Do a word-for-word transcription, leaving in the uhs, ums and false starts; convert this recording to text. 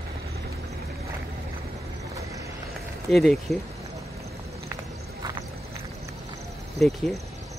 ये देखिए देखिए।